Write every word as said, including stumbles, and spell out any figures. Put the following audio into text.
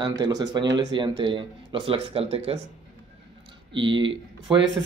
Ante los españoles y ante los tlaxcaltecas. Y fue ese.